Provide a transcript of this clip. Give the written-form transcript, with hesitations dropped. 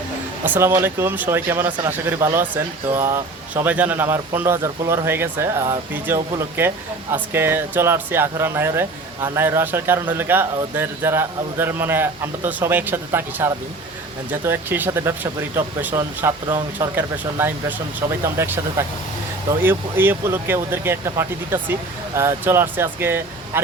আসসালামু আলাইকুম, সবাই কেমন আছেন? আশা করি ভালো আছেন। তো সবাই জানেন আমার 15,000 ফলোয়ার হয়ে গেছে। পিজে উপলক্ষে আজকে চলে আসছি আখড়া নায়রে। আর নায়রে আসার কারণ হলো গা, ওদের মানে আমরা তো সবাই একসাথে থাকি সারাদিন, যেহেতু একই সাথে ব্যবসা করি, টপ ফ্যাশন, সাত রং, সরকার ফ্যাশন, নাইম ফ্যাশন, সবাই তো আমরা একসাথে থাকি। তো এই উপলক্ষে ওদেরকে একটা পার্টি দিতেছি। চলে আসছে আজকে।